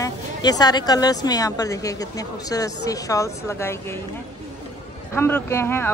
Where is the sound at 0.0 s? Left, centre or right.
Centre.